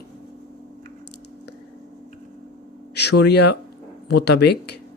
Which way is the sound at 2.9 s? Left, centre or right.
Left.